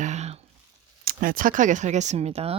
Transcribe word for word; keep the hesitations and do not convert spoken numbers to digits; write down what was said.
네, 착하게 살겠습니다.